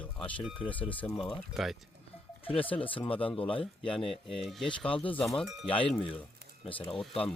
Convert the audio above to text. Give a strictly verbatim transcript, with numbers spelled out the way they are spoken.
Aşırı küresel ısınma var. Gayet. Küresel ısınmadan dolayı yani e, geç kaldığı zaman yayılmıyor. Mesela otlanmıyor.